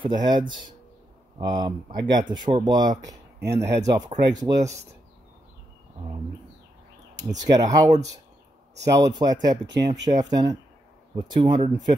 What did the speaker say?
For the heads, I got the short block and the heads off of Craigslist. It's got a Howard's solid flat tappet camshaft in it with 250